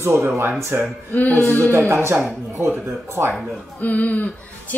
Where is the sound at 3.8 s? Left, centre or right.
Left.